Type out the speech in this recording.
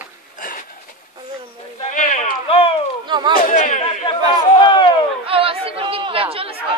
No, ma oh, al secondo tempo.